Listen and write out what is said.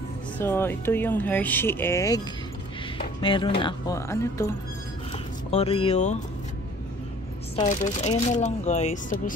So, ito yung Hershey egg. Meron ako, ano to? Oreo. Starburst. Ayan na lang, guys. Tapos,